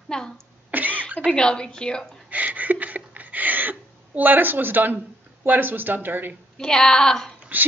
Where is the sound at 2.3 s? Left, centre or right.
Right.